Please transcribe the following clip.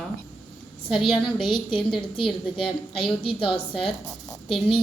சரியான விடையை தேர்ந்தெடுத்து எழுதுக. அயோத்திதாசர்.